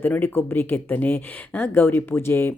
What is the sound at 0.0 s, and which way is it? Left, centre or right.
Speech, left.